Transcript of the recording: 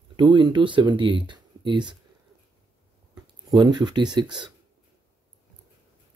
2 into 78 is 156.